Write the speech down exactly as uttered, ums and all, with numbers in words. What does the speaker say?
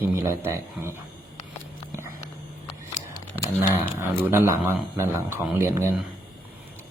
ที่มีรอยแตกอย่างนี้ ด้านหน้าเอาดูด้านหลังบ้างด้านหลังของเหรียญเงิน